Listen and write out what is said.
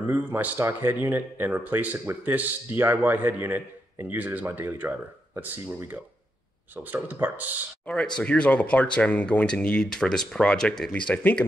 Remove my stock head unit and replace it with this DIY head unit and use it as my daily driver. Let's see where we go. So we'll start with the parts. All right, so here's all the parts I'm going to need for this project. At least I think I'm